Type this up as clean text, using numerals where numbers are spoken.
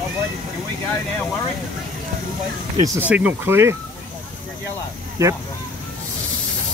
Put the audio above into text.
Can we go now, Warwick? Is the signal clear? Yellow. Yep.